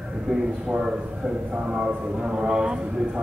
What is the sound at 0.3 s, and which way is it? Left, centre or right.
Speech, centre.